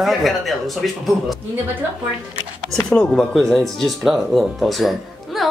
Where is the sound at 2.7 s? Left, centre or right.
Centre.